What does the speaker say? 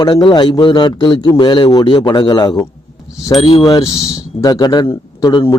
படங்கள் 50 நாட்களுக்கு மேலே ஓடிய படங்களாகும். சரிவர்ஸ் த கடன் துடன்.